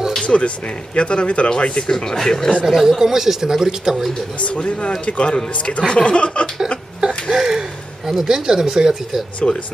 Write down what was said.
そうですね。やたらめたら湧いてくるのがテーマです。だから横無視して殴り切った方がいいんだよね。それは結構あるんですけど。デンジャーでもそういうやついたよね。そうです。